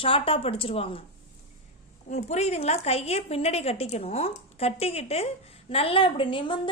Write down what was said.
ஷார்ட்டாக படிச்சிருவாங்க. உங்களுக்கு புரியுதுங்களா? கையை பின்னாடி கட்டிக்கணும். கட்டிக்கிட்டு நல்லா இப்படி நிமிர்ந்து.